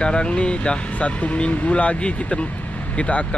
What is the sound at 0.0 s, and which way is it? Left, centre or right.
Speech, left.